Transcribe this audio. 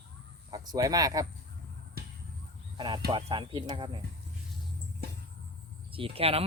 ผักสวยมากครับ ขนาดปลอดสารพิษนะครับเนี่ย ฉีดแค่น้ำ